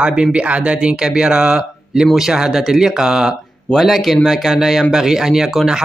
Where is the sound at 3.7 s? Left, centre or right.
Centre.